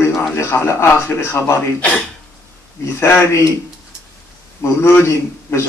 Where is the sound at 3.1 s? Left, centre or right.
Left.